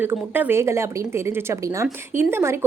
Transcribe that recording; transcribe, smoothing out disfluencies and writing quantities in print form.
உங்களுக்கு முட்டை வேகலை அப்படின்னு தெரிஞ்சிச்சு அப்படின்னா இந்த மாதிரி.